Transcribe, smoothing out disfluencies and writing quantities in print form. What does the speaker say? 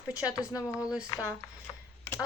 Почати з нового листа.